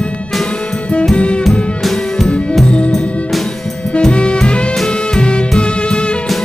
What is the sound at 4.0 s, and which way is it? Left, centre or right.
Music, left.